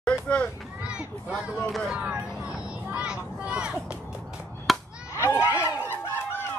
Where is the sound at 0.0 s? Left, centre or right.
Centre.